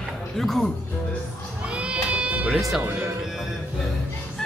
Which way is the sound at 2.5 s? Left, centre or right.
Centre.